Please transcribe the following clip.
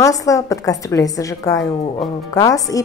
Масло, под кастрюлей зажигаю газ и